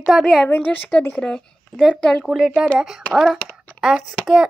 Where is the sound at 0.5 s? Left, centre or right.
Left.